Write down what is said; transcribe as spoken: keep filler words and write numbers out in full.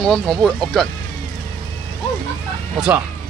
我很恐怖，我干！我操！